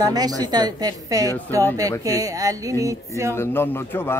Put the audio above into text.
La mescita è perfetto, perché all'inizio il nonno Giovanni.